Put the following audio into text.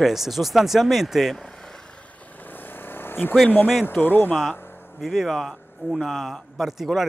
Sostanzialmente in quel momento Roma viveva una particolare